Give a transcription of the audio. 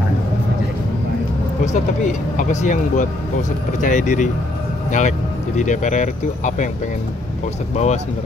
Pak Ustadz, tapi apa sih yang buat Pak Ustadz percaya diri nyaleg jadi DPR itu, apa yang pengen Pak Ustadz bawa sebenarnya?